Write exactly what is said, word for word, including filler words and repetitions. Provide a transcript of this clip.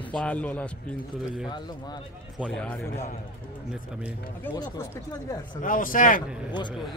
Fallo l'ha spinto degli... Fallo male. Fuori area, nettamente. Abbiamo una prospettiva diversa. Bravo Sam! Bosco.